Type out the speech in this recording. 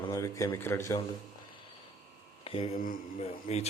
ഒരു കെമിക്കൽ അടിച്ചതുകൊണ്ട് ഈ.